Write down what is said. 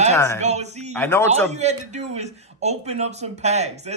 Let's go. See, I know it's all you had to do was open up some packs.